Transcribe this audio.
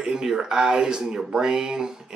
Into your eyes and your brain.